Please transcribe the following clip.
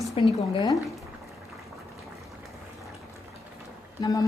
Mix பண்ணிக்கோங்க. நம்ம.